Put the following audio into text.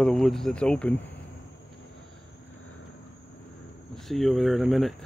The woods that's open. I'll see you over there in a minute.